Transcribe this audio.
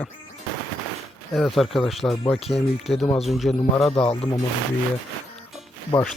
Evet arkadaşlar, bakiyemi yükledim. Az önce numara da aldım ama videoya.